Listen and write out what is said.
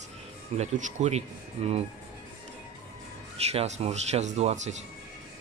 Бля, тут шкурить, ну, час, может, час 20.